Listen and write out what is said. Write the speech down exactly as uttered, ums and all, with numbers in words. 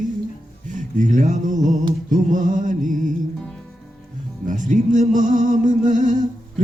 І глянуло в тумані на срібне мамине.